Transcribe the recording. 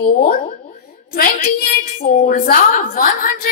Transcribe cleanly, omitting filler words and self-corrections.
4, 28 fours are 100.